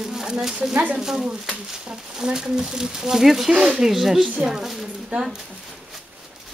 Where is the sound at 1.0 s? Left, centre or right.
Centre.